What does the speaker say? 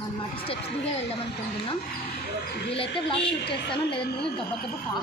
అనమాట. స్టెప్స్ దిగే వెళ్దాం అనుకుంటున్నాం. వీలైతే వ్లాగ్ షూట్ చేస్తాను, లేదంటే గబ్బ గబ్బ.